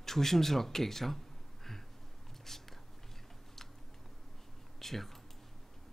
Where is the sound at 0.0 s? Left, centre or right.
Centre.